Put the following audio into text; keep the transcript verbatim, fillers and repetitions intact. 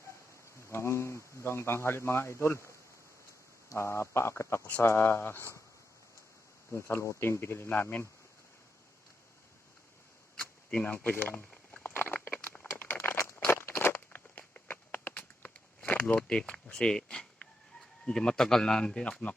Hanggang, hanggang tanghali mga idol. Uh, paakyat ako sa dun sa loteng binili namin. Tingnan ko yung lote kasi medyo matagal na hindi ako.